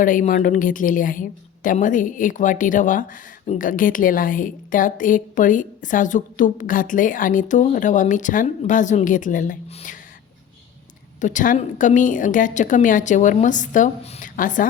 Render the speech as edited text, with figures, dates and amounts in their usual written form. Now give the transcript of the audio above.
कढई मांडून घेतलेली आहे. त्यामध्ये एक वाटी रवा घेतलेला आहे. त्यात एक पळी साजूक तूप घातले आणि तो रवा मी छान भाजून घेतलेला आहे. तो छान कमी गॅसच्या कमी आचेवर मस्त असा.